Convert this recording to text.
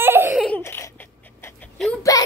You better.